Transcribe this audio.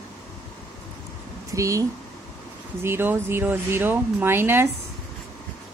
3 0 0 0 minus.